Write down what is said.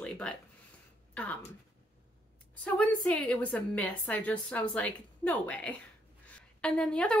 But so I wouldn't say it was a miss. I was like, no way. And then the other